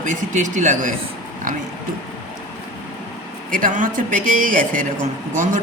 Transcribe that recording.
বেশি টেস্টি লাগবে। আমি একটু, এটা মনে হচ্ছে পেকেই গেছে, এরকম গন্ধ।